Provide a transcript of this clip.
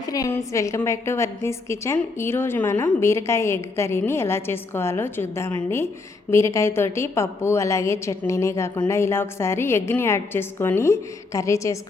Friends, welcome back to Vardhini's kitchen. ఈరోజు మనం బీరకాయ ఎగ్ కర్రీని ఎలా చేసుకోవాలో చూద్దామండి. బీరకాయతోటి పప్పు అలాగే చట్నీనే కాకుండా ఇలా ఒకసారి ఎగ్ని యాడ్ చేసుకొని కర్రీ.